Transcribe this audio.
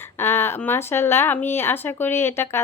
মাশাআল্লাহ, আমি আশা করি এটা।